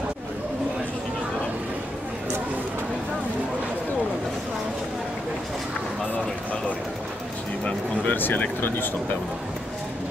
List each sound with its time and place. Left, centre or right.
8.0 s speech: left
8.3 s speech: left